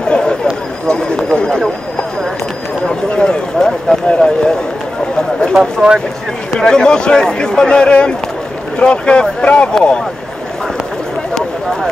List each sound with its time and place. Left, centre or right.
0.1 s a sound: centre
0.8 s speech: centre
2.9 s speech: centre
5.5 s speech: centre
6.5 s speech: centre